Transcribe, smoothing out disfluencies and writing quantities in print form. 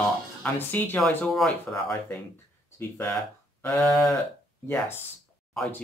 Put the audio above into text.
And the CGI is alright for that, I think, to be fair. Yes, I do.